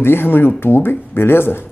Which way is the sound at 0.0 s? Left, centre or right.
Left.